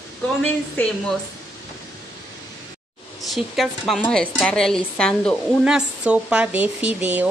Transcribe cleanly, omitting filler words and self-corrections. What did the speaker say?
Comencemos. Chicas, vamos a estar realizando una sopa de fideo.